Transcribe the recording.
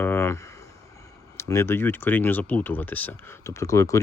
не дають корінню заплутуватися. Тобто, коли коріння